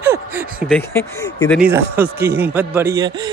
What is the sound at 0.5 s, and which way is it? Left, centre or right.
Speech, centre.